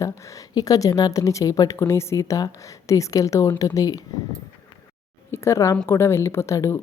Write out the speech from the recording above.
ఇక జనార్దన్ని చేయి పట్టుకుని సీత తీసుకెళ్తూ ఉంటుంది. ఇక రామ్ కూడా వెళ్ళిపోతాడు.